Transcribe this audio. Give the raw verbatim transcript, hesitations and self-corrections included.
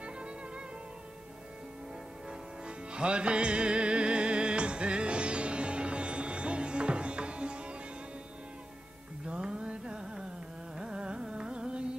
Hare. Narayan.